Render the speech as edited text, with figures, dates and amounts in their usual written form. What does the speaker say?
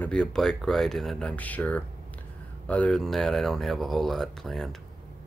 To be a bike ride in it, I'm sure. Other than that, I don't have a whole lot planned.